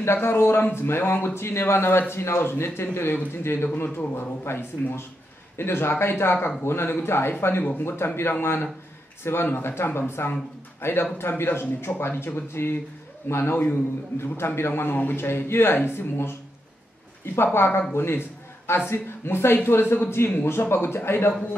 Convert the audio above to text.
Ndakaroora mudzimai wangu tiine vana vatiinavo, zvine tendero yekuti ndiende kunotorwa ropa, haisi mhosva. Ende zvaakaita akagona, nekuti haaifanirwa kungotambira mwana sevanhu vakatamba musango. Aida kutambira zvine chokwadi chekuti mwana uyu ndiri kutambira mwana wangu chaiye. Iyo haisi mhosva, ipapo akagonesa, asi musaitore sekuti imhosva pakuti aida.